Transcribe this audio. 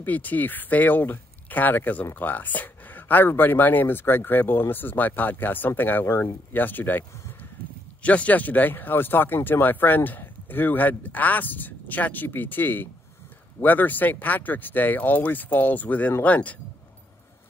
ChatGPT failed catechism class. Hi, everybody. My name is Greg Crable, and this is my podcast, Something I Learned Yesterday. Just yesterday, I was talking to my friend who had asked ChatGPT whether St. Patrick's Day always falls within Lent.